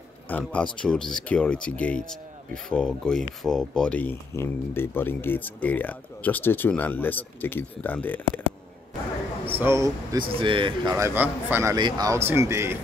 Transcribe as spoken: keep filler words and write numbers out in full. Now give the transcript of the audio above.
And pass through the security gate before going for boarding in the boarding gate area. Just stay tuned and let's take it down there. So this is the arrival finally out in the.